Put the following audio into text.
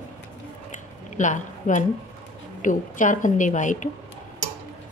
लाल, 1 2, 4 फंदे वाइट।